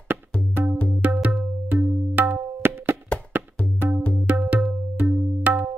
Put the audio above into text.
(no speech)